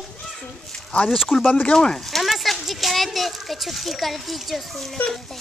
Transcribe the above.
आज स्कूल बंद क्यों है? हम सब जी कह रहे थे कि छुट्टी कर दीजिए, स्कूल न कर दे।